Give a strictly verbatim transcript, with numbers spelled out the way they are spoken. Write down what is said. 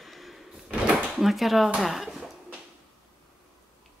Look at all that.